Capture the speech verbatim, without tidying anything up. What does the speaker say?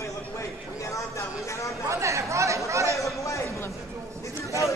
Look away. Bring that arm down. Bring that arm down. Run that, run it, run it. Look away, look away. Get your belly.